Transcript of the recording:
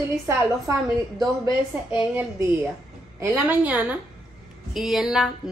Utilizarlo, family, dos veces en el día, en la mañana y en la